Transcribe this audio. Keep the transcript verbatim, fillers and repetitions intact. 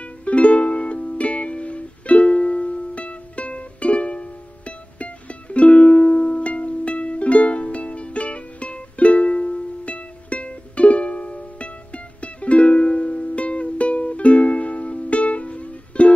(no speech)